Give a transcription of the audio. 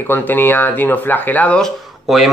Contenía dinoflagelados o